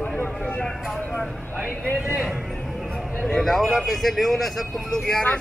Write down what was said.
लाओ ना पैसे, ले ना सब तुम लोग यार।